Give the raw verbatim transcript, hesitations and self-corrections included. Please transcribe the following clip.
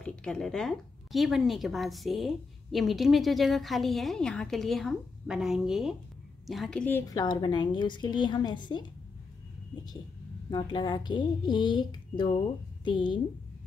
Complete कर ले रहे हैं। ये बनने के बाद से ये मिडिल में जो जगह खाली है यहाँ के लिए हम बनाएंगे, यहाँ के लिए एक फ्लावर बनाएंगे। उसके लिए हम ऐसे देखिए नॉट लगा के एक दो तीन।